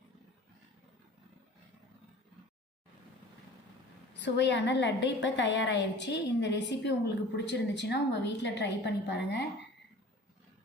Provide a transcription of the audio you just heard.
சுவையான லட்டு இப்போ தயாராகிருச்சு. இந்த ரெசிபி உங்களுக்கு பிடிச்சிருந்துச்சுன்னா உங்கள் வீட்டில் ட்ரை பண்ணி பாருங்கள்.